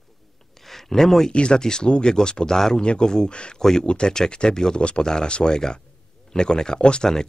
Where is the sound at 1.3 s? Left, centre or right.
Left.